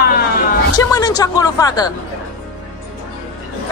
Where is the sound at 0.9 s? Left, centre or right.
Centre.